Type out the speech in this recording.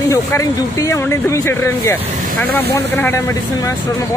ᱤᱧ ᱚᱠᱟᱨᱤᱧ ᱰᱤᱭᱩᱴᱤᱭᱟ ᱚᱸᱰᱮ ᱫᱚᱧ ᱥᱮᱴᱮᱨᱮᱱ ᱜᱮᱭᱟ᱾ ᱦᱟᱸᱰᱮ ᱢᱟ ᱵᱚᱱᱫ ᱠᱟᱱᱟ, ᱦᱟᱸᱰᱮ ᱢᱮᱰᱤᱥᱤᱱ ᱢᱟ ᱥᱴᱳᱨ ᱢᱟ ᱵᱚᱱᱫ᱾